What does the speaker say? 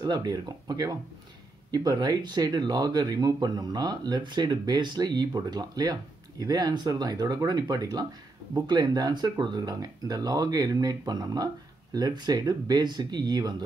இது அப்படியே இருக்கும். ஓகேவா? இப்போ ரைட் சைடு லாகை ரிமூவ் பண்ணோம்னா லெஃப்ட் சைடு பேஸில் இ போட்டுக்கலாம் இல்லையா? இதே ஆன்சர் தான், இதோட கூட நிப்பாட்டிக்கலாம். புக்கில் இந்த ஆன்சர் கொடுத்துருக்குறாங்க. இந்த லாகை எலிமினேட் பண்ணோம்னா லெஃப்ட் சைடு பேஸுக்கு இ வந்துடும்.